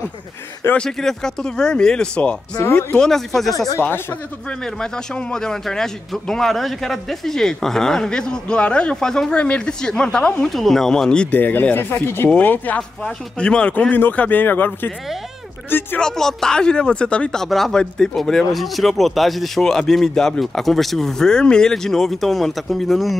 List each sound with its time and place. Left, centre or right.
0.7 s speech: centre
2.6 s speech: left
3.0 s speech: centre
3.5 s speech: left
4.5 s speech: centre
16.0 s speech: centre